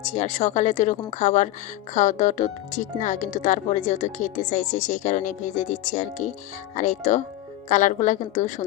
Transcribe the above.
আর সকালে তো এরকম খাবার খাওয়া দাওয়া তো ঠিক না, কিন্তু তারপরে যেহেতু খেতে চাইছে সেই কারণে ভেজে দিচ্ছি আর কি। আর এই তো কালারগুলো কিন্তু সুন্দর।